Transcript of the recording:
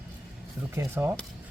이렇게 해서.